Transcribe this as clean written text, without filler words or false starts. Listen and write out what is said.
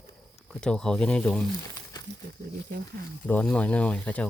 เขาเจ้าเขาอยู่ในดง มันก็คืออยู่แถวห่าง ดอนหน่อยหน่อยเขาเจ้า